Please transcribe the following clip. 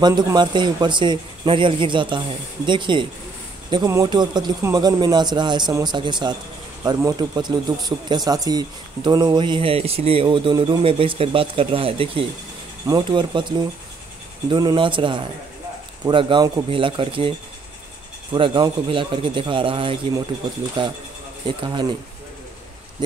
बंदूक मारते ही ऊपर से नारियल गिर जाता है। देखिए, देखो मोटू और पतलू खूब मगन में नाच रहा है समोसा के साथ। और मोटू पतलू दुख सुख के साथ ही दोनों वही है, इसलिए वो दोनों रूम में बैठ कर बात कर रहा है। देखिए मोटू और पतलू दोनों नाच रहा है। पूरा गांव को भेला करके दिखा रहा है कि मोटू पतलू का एक कहानी।